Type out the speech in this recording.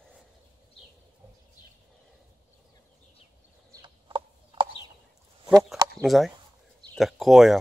Krog, nazaj. Tako, ja.